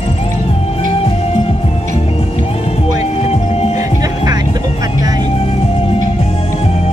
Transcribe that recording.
โอ้ย จะถ่ายรูปอันใด